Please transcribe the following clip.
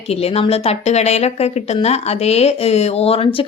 ഇല്ലേ, നമ്മൾ തട്ടുകടയിലൊക്കെ കിട്ടുന്ന അതേ ഓറഞ്ച്.